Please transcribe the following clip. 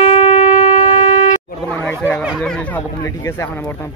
বর্তমান হয়ে গেছে, সব কমপ্লিট ঠিক আছে। এখন বর্তমান।